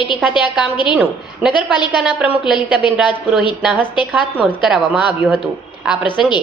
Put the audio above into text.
ખાતે આ કામગીરીનું નગરપાલિકાના પ્રમુખ લલિતાબેન રાજપુરોહિતના હસ્તે ખાતમુહૂર્ત કરાવવામાં આવ્યું હતું. આ પ્રસંગે.